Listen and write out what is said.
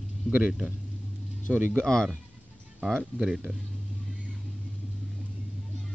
Greater, sorry, are greater.